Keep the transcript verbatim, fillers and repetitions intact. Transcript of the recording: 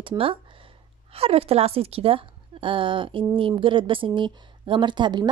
ماء، حركت العصيد كذا، آه إني مجرد بس إني غمرتها بالماء.